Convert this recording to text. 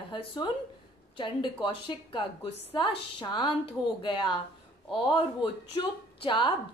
यह सुन चंडकौशिक का गुस्सा शांत हो गया और वो चुपचाप।